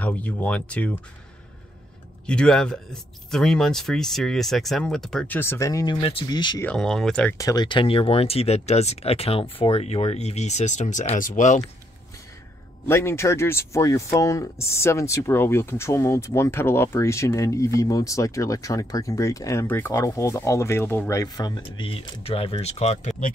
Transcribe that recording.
How you want to. You do have 3 months free SiriusXM with the purchase of any new Mitsubishi, along with our killer 10-year warranty that does account for your EV systems as well. Lightning chargers for your phone, 7 super all-wheel control modes, 1 pedal operation, and EV mode selector, electronic parking brake, and brake auto hold, all available right from the driver's cockpit. Like